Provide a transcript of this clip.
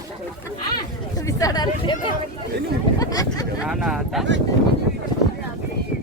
નાના હતા.